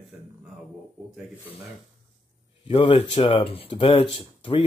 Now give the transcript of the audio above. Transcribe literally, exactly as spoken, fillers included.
And uh, we'll, we'll take it from there. Jovic, um, Devich, three.